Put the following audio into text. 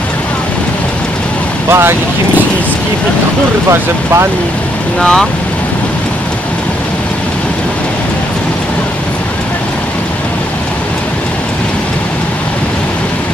Ba, jakimiś chińskimi, kurwa, rzepami. No.